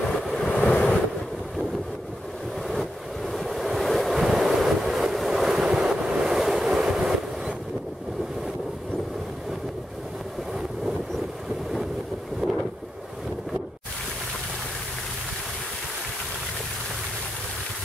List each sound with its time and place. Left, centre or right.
0.5 s vehicle: left
2.7 s waves: centre
12.4 s wind noise: centre